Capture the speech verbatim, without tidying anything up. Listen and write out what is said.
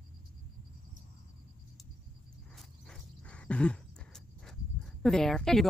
There, there you go.